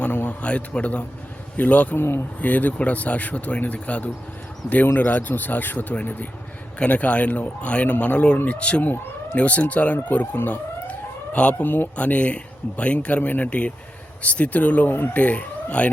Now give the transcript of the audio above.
మనం ఆయత్తపడదాం. ఈ లోకము ఏది కూడా శాశ్వతమైనది కాదు. దేవుని రాజ్యం శాశ్వతమైనది కనుక ఆయన మనలో నిత్యము నివసించాలని కోరుకుందాం. పాపము అనే భయంకరమైన స్థితిలో ఉంటే ఆయన.